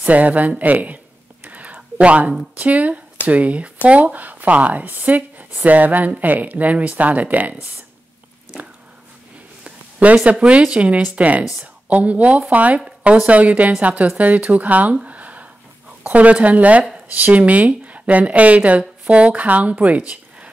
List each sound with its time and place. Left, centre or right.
0.0 s whispering: right
2.5 s speech: right
10.1 s speech: centre
15.0 s a sound: right
16.0 s speech: centre